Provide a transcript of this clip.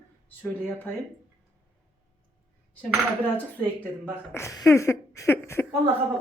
Şöyle yapayım. Şimdi buna birazcık su ekledim bakın. Vallahi kafa.